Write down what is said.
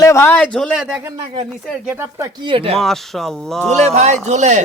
ভাই ঝোলে দেখেন না কেন, নিচের গেটআপটা কি এটা? মাশাআল্লাহ। ঝোলে ভাই ঝোলে।